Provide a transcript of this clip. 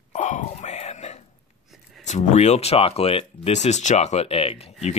Oh man. It's real chocolate. This is chocolate egg. You